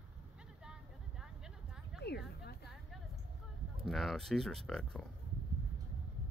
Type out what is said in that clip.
No, you're not. No, she's respectful.